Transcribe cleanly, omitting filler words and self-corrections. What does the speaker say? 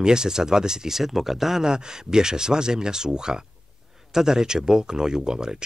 Mjeseca 27. dana bješe sva zemlja suha. Tada reče Bog Noju govoreći.